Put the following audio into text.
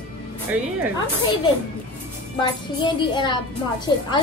Oh, yeah. I'm saving my candy and my chips. I